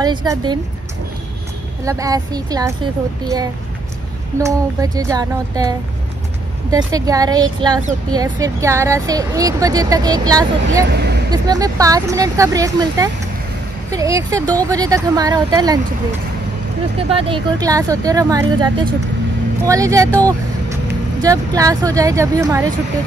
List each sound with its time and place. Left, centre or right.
0.0 s speech: centre
1.9 s speech: centre
10.9 s speech: right
11.2 s speech: centre
17.1 s speech: centre